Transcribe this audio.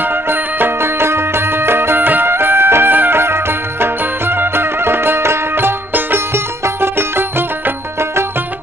(no speech)